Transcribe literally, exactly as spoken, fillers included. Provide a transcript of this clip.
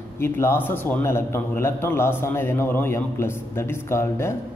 It loses one electron. ஒரு electron loss ஆனால் இது என்ன வரும்? M plus. That is called.